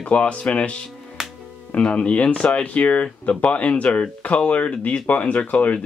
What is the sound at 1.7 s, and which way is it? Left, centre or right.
Speech, left.